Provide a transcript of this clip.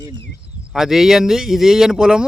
అది వేయంది, ఇది వేయని పొలము.